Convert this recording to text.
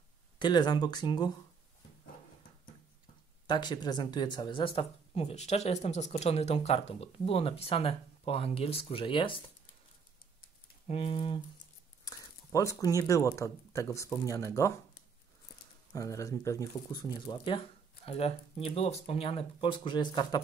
Tyle z unboxingu. Tak się prezentuje cały zestaw. Mówię szczerze, jestem zaskoczony tą kartą, bo tu było napisane po angielsku, że jest. Po polsku nie było tego wspomnianego. Ale teraz mi pewnie fokusu nie złapie. Ale nie było wspomniane po polsku, że jest karta.